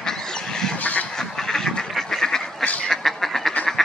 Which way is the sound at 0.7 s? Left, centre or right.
Left.